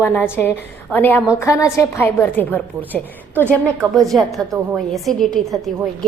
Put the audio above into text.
છે અને આ મખાના છે ફાઇબરથી ભરપૂર છે, તો જેમને કબજિયાત થતો હોય, એસિડિટી થતી હોય.